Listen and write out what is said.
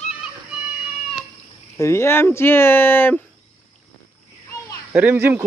Rim jim. Rim jim.